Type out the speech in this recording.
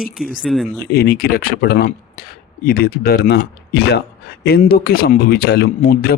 ഈ കേസിൽ നിന്ന് എനിക്ക് രക്ഷപ്പെടണം. ഇതേ തുടർന്ന് ഇല്ല, എന്തൊക്കെ സംഭവിച്ചാലും മുദ്ര.